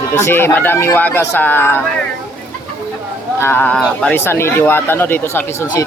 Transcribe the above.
Dito si Madam Hiwaga sa Parisan ni Diwata, no, dito sa Quezon City.